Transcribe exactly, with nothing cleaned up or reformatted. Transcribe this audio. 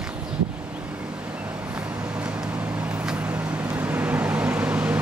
(no speech)